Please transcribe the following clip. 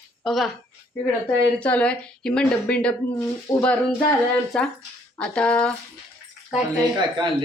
बघा, इकडं तयारी चालू आहे. ही मंडप बिंडप उभारून झालाय आमचा. आता काय काय? काय काय आणले?